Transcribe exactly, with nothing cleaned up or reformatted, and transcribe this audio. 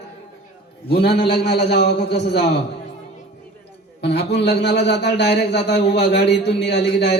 गुन्हानं लग्नाला जावं का कसं जावं? पण आपण लग्नाला जाता डायरेक्ट जाता, उभा गाडी इथून निघाली की डायरेक्ट.